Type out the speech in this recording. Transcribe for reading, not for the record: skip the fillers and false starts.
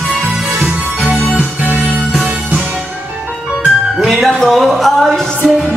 港を愛して。